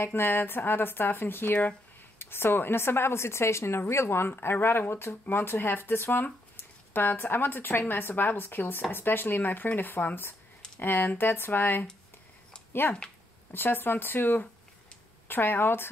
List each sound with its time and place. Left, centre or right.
0.0 s speech: left
4.3 s speech: left
13.5 s speech: left